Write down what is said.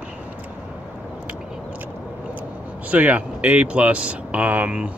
So yeah, A plus.